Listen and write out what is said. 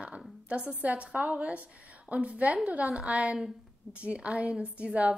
An. Das ist sehr traurig. Und wenn du dann eines dieser